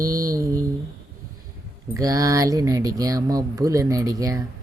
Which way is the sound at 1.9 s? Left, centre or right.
Centre.